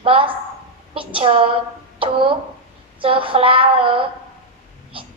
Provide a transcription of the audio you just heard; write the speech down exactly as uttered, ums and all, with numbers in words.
But picture two, the flower.